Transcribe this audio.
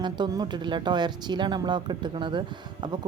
അങ്ങനത്തെ ഒന്നും ഇട്ടിട്ടില്ല കേട്ടോ. ഇറച്ചിയിലാണ് നമ്മളതൊക്കെ ഇട്ടിക്കണത്. അപ്പോൾ.